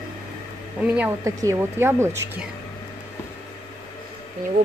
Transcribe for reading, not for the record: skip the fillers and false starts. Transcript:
У меня вот такие вот яблочки. У него